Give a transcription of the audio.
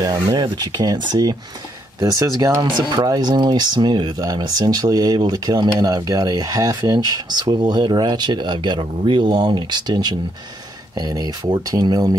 Down there that you can't see. This has gone surprisingly smooth. I'm essentially able to come in. I've got a 1/2 inch swivelhead ratchet. I've got a real long extension and a 14mm